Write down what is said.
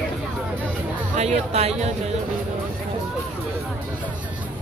Ayutthaya River.